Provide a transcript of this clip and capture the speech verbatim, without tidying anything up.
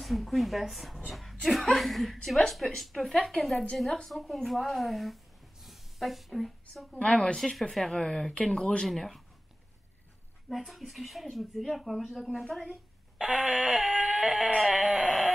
C'est une couille basse. Tu, tu vois, tu vois, je peux, je peux faire Kendall Jenner sans qu'on voit. Euh... Pas, ouais, sans qu'on Ouais, moi aussi, je peux faire euh, Ken Gros Jenner. Mais attends, qu'est-ce que je fais là? Je me disais bien, quoi. Moi, j'ai dans combien de temps, la vie?